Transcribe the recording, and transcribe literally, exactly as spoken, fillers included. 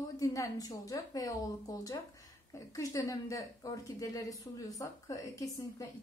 Dinlenmiş olacak veya ılık olacak. Kış döneminde orkideleri suluyorsak kesinlikle.